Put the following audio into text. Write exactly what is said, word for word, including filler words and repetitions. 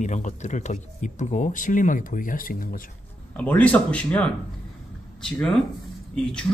이런 것들을 더 이쁘고 슬림하게 보이게 할 수 있는 거죠. 멀리서 보시면 지금 이 주.